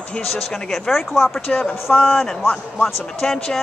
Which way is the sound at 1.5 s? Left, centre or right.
Left.